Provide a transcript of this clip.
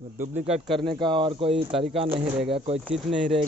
Duplicate करने का और कोई तरीका नहीं रहेगा, कोई चीज़ नहीं रहेगा।